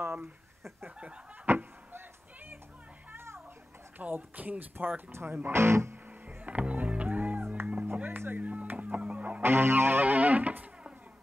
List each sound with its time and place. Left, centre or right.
0.0 s speech: right
0.8 s a sound: right
4.0 s speech: right
5.1 s music: right
5.6 s speech: right
6.2 s music: right
8.4 s music: right
9.4 s music: right
10.0 s speech: right